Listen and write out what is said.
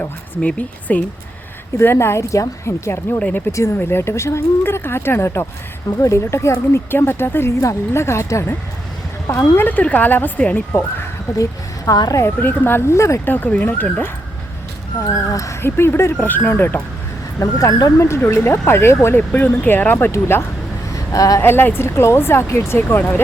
May be same ഇത് തന്നെ ആയിരിക്കാം, എനിക്ക് അറിഞ്ഞുകൂടാ അതിനെപ്പറ്റിയൊന്നും വലുതായിട്ട്. പക്ഷേ ഭയങ്കര കാറ്റാണ് കേട്ടോ. നമുക്ക് വെളിയിലോട്ടൊക്കെ ഇറങ്ങി നിൽക്കാൻ പറ്റാത്ത രീതി നല്ല കാറ്റാണ്. അപ്പം അങ്ങനത്തെ ഒരു കാലാവസ്ഥയാണ് ഇപ്പോൾ. അപ്പോൾ ദേ 6:30 ആയപ്പോഴേക്ക് നല്ല വെട്ടമൊക്കെ വീണിട്ടുണ്ട്. ഇപ്പോൾ ഇവിടെ ഒരു പ്രശ്നമുണ്ട് കേട്ടോ. നമുക്ക് കണ്ടോൺമെൻറ്റിന്റെ ഉള്ളിൽ പഴയ പോലെ എപ്പോഴും ഒന്നും കയറാൻ പറ്റൂല. എല്ലാം ഇച്ചിരി ക്ലോസ് ആക്കി വെച്ചേക്കുവാണ് അവർ.